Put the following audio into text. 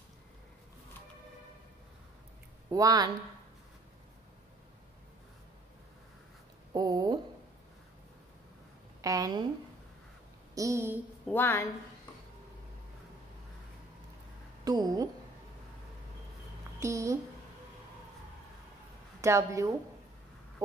1 O N E 1 2 T W.